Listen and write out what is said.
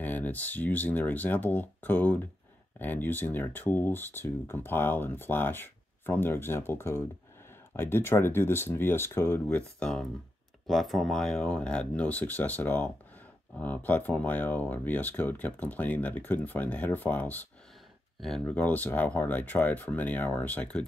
And it's using their example code and using their tools to compile and flash from their example code. I did try to do this in VS Code with PlatformIO and had no success at all. PlatformIO or VS Code kept complaining that it couldn't find the header files. And regardless of how hard I tried for many hours, I could